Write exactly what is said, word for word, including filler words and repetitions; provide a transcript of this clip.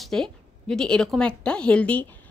যদি এরকম একটা হেলদি।